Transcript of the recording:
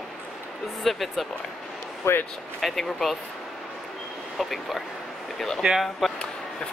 This is if it's a boy, which I think we're both hoping for. Maybe a little. Yeah, but if